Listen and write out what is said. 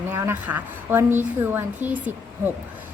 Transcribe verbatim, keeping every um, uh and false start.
นะคะ วันนี้คือวันที่ สิบหก